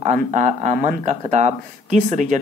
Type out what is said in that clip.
अमन का खिताब किस रीजन?